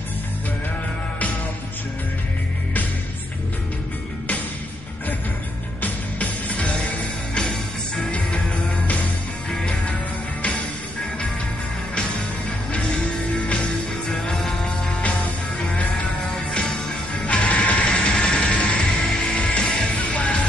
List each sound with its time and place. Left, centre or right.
5.8 s music: left
7.3 s music: centre
9.5 s music: centre
11.9 s music: centre
13.5 s music: centre
17.3 s music: centre
20.0 s music: left